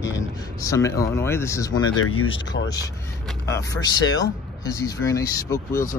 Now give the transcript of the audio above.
In Summit, Illinois. This is one of their used cars for sale. Has these very nice spoke wheels.